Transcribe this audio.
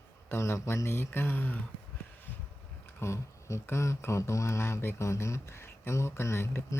สำหรับวันนี้ก็ ผมก็ขอตัวลาไปก่อนนะครับ แล้วพบกันใหม่คลิปหน้า